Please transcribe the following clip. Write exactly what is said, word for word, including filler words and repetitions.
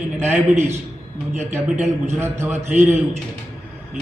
અને ડાયાબિટીસનું જે કેપિટલ ગુજરાત થવા થઈ રહ્યું છે.